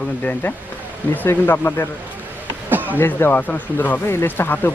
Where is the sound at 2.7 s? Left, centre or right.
Right.